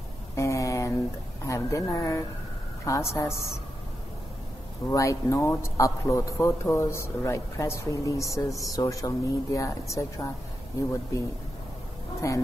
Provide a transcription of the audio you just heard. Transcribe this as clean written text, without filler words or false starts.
And have dinner, process, write notes, upload photos, write press releases, social media, etc. You would be 10.